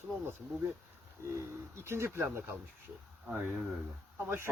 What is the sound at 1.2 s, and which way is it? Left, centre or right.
Speech, right.